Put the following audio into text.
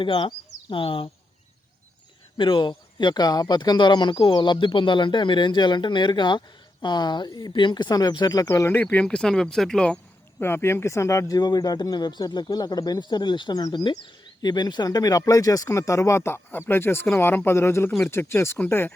మీరు ఈ యొక్క పథకం ద్వారా మనకు లబ్ధి పొందాలంటే మీరు ఏం చేయాలంటే నేరుగా ఈ పిఎం కిసాన్ వెబ్సైట్లోకి వెళ్ళండి. ఈ పిఎం కిసాన్ వెబ్సైట్లో pmkisan.gov.in వెబ్సైట్లోకి వెళ్ళి అక్కడ బెనిఫిషరీ లిస్ట్ అని ఉంటుంది. ఈ బెనిఫిషరీ అంటే మీరు అప్లై చేసుకున్న తర్వాత, అప్లై చేసుకున్న వారం 10 రోజులకు మీరు చెక్ చేసుకుంటే